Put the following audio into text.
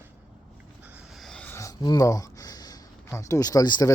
No. A tu już ta listeweczka.